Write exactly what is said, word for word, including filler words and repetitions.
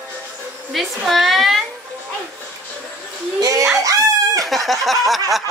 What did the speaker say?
This one. Yeah!